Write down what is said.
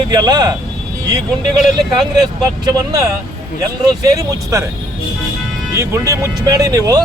ಇದೆಯಲ್ಲ, ಈ ಗುಂಡಿಗಳಲ್ಲಿ ಕಾಂಗ್ರೆಸ್ ಪಕ್ಷವನ್ನ ಎಲ್ಲರೂ ಸೇರಿ ಮುಚ್ಚುತ್ತಾರೆ. ಈ ಗುಂಡಿ ಮುಚ್ಚಬೇಡಿ ನೀವು.